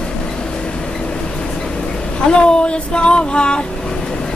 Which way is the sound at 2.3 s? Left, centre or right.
Left.